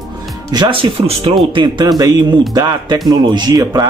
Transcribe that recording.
Já se frustrou tentando aí mudar a tecnologia para